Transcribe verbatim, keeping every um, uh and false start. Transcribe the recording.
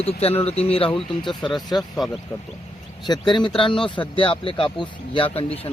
YouTube चॅनलवरती मी राहुल तुमचं सरस स्वागत करतो. शेतकरी मित्रांनो, सध्या आपले कापूस या कंडिशन.